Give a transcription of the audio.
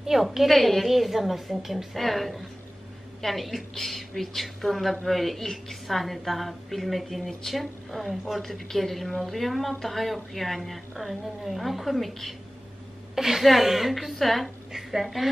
Yok, gerilim diye izlemesin kimse yani. Yani ilk bir çıktığında böyle ilk sahne daha bilmediğin için orada bir gerilim oluyor ama daha yok yani. Aynen öyle. Ama komik. Güzel mi? Güzel. Güzel. Yani.